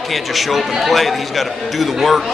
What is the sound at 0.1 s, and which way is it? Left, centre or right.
A man's voice, centre.